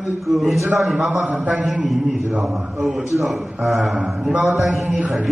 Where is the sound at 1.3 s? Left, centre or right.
Right.